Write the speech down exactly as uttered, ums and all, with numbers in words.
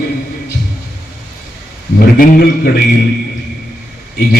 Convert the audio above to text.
മൃഗങ്ങൾക്കിടയിൽ.